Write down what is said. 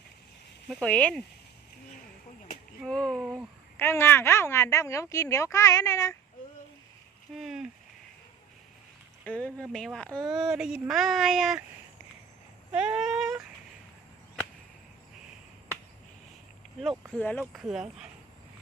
ไม่เคยเห็น โอ้ก็งาข้าวงาดำเขากินเดี๋ยวค่ายอะไรนะ เออแม่ว่า เออ ได้ยินไหมอ่ะ เออ โลกเขือโลกเขือ